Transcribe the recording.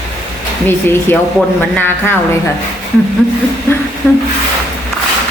มีสีเขียวปนเหมือนนาข้าวเลยค่ะ